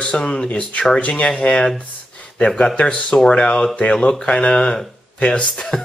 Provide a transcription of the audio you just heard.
Person is charging ahead. They've got their sword out. They look kind of pissed.